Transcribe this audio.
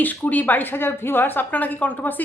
20, 20, 22 হাজার ভিউয়ার্স, আপনারা কি কন্ট্রোভার্সি?